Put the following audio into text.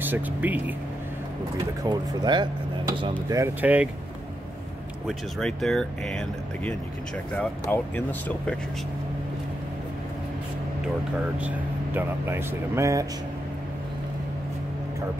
6B would be the code for that, and that is on the data tag, which is right there. And again, you can check that out in the still pictures. Door cards done up nicely to match. Car.